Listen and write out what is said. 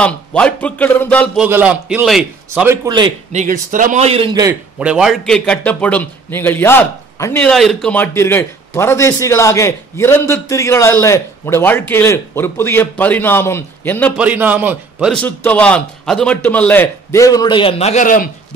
வாய்ப்புகள் இருந்தால் போகலாம். இல்லை, சபைக்குள்ளே நீங்கள் ஸ்திரமாயிருங்கள், உங்களுடைய வாழ்க்கை கட்டப்படும். நீங்கள் யார்? அந்நியராய் இருக்க மாட்டீர்கள், பரதேசிகளாக இறந்து திரிகிறீர்களா அல்ல. உங்களுடைய வாழ்க்கையிலே ஒரு புதிய பரிணாமம். என்ன பரிணாமம்? பரிசுத்தவான். அது மட்டுமல்ல, தேவனுடைய நகரம்.